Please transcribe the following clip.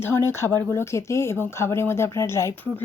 ধরনের খাবারগুলো খেতে এবং খাবারের মধ্যে আপনারা ড্রাই ফ্রুট।